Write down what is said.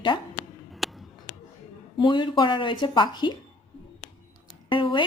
এটা ময়ূর করা রয়েছে, পাখি। ওয়েট।